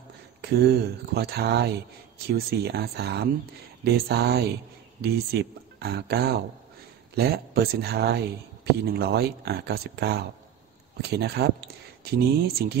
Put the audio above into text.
คือ quartile Q4 R3 decile D10 R9 และ percentile P100 R99 โอเคนะครับ ทีนี้สิ่งที่